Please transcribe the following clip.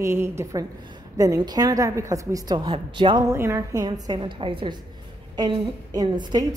Different than in Canada because we still have gel in our hand sanitizers. And in the States,